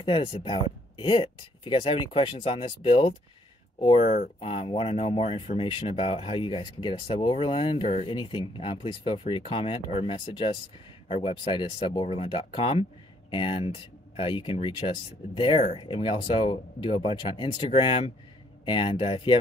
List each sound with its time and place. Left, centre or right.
0.0 s speech: left